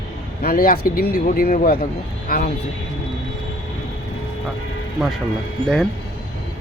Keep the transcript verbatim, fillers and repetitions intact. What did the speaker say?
নাহলে আজকে ডিম দিব, ডিমে বয়া থাকবো আরামসে। মাশাল্লাহ, দেখেন।